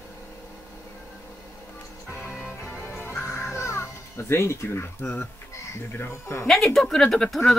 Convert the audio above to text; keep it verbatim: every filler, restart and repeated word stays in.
あ、全員で切るんだ。うん。レベル上がった。なんでドクロとかトロ。